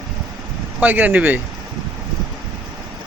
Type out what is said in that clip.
কয় কিরা নেবে?